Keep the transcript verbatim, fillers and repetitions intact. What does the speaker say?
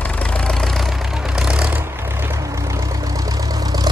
(no speech)